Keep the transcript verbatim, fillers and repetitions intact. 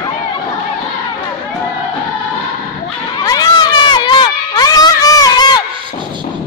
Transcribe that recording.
Ayo, ayo, ayo, ayo.